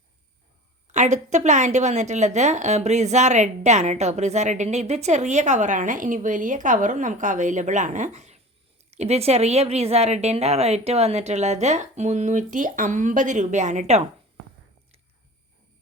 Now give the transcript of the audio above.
അടുത്ത പ്ലാന്റ് വന്നിട്ടുള്ളത് ബ്രിസ റെഡ് ആണ് കേട്ടോ. ബ്രിസ റെഡിന്റെ ഇത് ചെറിയ കവറാണ്. ഇനി വലിയ കവറും നമുക്ക് അവൈലബിൾ ആണ്. ഇത് ചെറിയ ബ്രീസ റെഡിന്റെ റേറ്റ് വന്നിട്ടുള്ളത് 350 രൂപയാണ് കേട്ടോ.